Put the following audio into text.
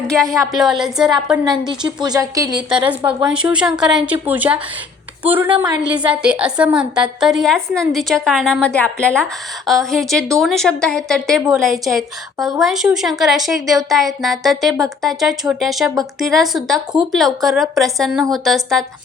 आहे आपलंवालं. जर आपण नंदीची पूजा केली तरच भगवान शिवशंकरांची पूजा पूर्ण मानली जाते असं म्हणतात. तर याच नंदीच्या कानामध्ये आपल्याला हे जे दोन शब्द आहेत तर ते बोलायचे आहेत. भगवान शिवशंकर असे एक देवता आहेत ना, तर ते भक्ताच्या छोट्याशा भक्तीला सुद्धा खूप लवकर प्रसन्न होत असतात.